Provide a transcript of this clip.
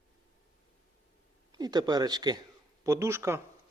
І теперечки подушка.